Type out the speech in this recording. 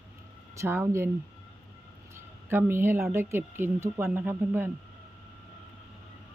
เช้าเย็น ก็มีให้เราได้เก็บกินทุกวันนะคะเพื่อนๆ